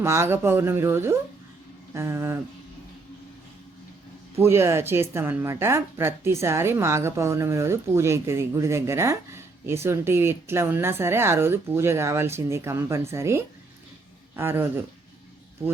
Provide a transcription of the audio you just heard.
మాఘ పౌర్ణమి రోజు పూజ చేస్తామన్నమాట. ప్రతిసారి మాఘ పౌర్ణమి రోజు పూజ అవుతుంది గుడి దగ్గర. ఎసొంటి ఎట్లా ఉన్నా సరే ఆ రోజు పూజ కావాల్సింది కంపల్సరీ. ఆ రోజు.